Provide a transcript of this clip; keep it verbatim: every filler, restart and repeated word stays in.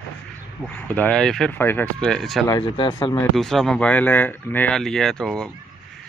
खुदाया, ये फिर फाइव एक्स पे चला जाता है। असल में दूसरा मोबाइल है, नया लिया है तो।